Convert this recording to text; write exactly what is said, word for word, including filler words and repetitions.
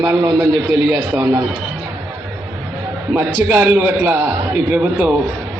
నిర్మాణంలో ఉందని చెప్పి తెలియజేస్తా ఉన్నాను. మత్స్యకారుల పట్ల ఈ ప్రభుత్వం.